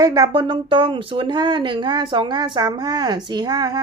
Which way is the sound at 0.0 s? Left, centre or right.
Centre.